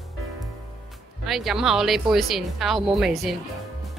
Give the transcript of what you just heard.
哎，飲下我呢杯先，睇下好唔好味先。